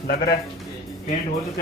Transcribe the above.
लग रहा है, पेंट हो चुका।